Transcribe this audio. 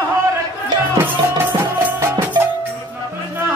Hare Krishna. Krishna Krishna.